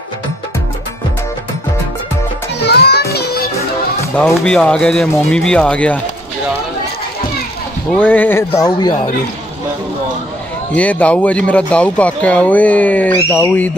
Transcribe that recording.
दाऊ भी आ गया जी, मोमी भी आ गया। ओए दाऊ भी आ गए। ये दाऊ है जी मेरा, दाऊ काका है। ओए दाऊ ही।